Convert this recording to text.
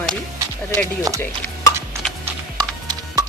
हमारी रेडी हो जाएगी।